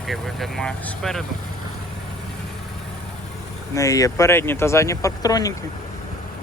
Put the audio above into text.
Такий вигляд має спереду. В неї є передні та задні парктроніки.